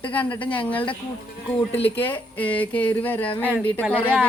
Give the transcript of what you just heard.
കണ്ടിട്ട് ഞങ്ങളുടെ കൂട്ടിലേക്ക് കേറി വരാൻ വേണ്ടിട്ട്.